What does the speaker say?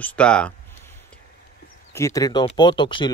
Στα κιτρινοπότοξυλο.